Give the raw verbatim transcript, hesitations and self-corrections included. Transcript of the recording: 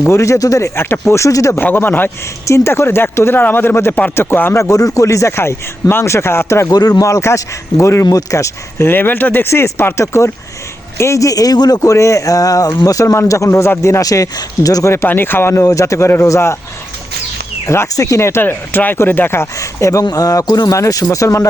গরু যে তোদের একটা পশু যদি ভগবান হয়, চিন্তা করে দেখ তোদের আর আমাদের মধ্যে পার্থক্য। আমরা গরুর কলিজা খাই, মাংস খাই, আর তোরা গরুর মল খাস, গরুর মুত খাস। লেভেলটা দেখছিস পার্থক্যর? এই যে এইগুলো করে মুসলমান যখন রোজার দিন আসে জোর করে পানি খাওয়ানো, যাতে করে রোজা রাখছে কিনা এটা ট্রাই করে দেখা, এবং কোনো মানুষ মুসলমানরা।